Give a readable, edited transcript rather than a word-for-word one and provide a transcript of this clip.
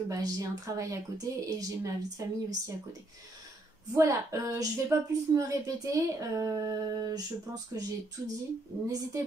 J'ai un travail à côté et j'ai ma vie de famille aussi à côté. Voilà, je vais pas plus me répéter, je pense que j'ai tout dit. N'hésitez